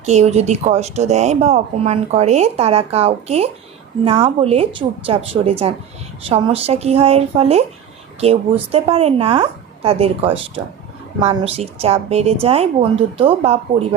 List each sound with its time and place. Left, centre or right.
0.0 s speech: right